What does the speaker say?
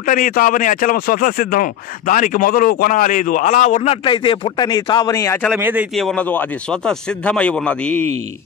పుట్టని చావని అచలం స్వతసిద్ధం, దానికి మొదలు కొనాలేదు. అలా ఉన్నట్లయితే పుట్టని చావని అచలం ఏదైతే ఉన్నదో అది స్వతసిద్ధమై ఉన్నది.